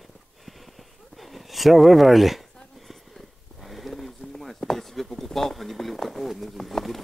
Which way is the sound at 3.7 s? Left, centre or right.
Centre.